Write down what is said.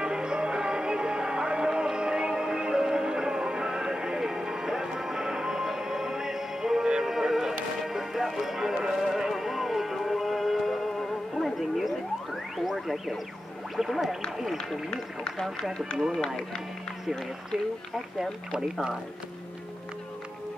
Blending music for 4 decades. The Blend is the musical soundtrack of your life. Sirius 2 XM 25.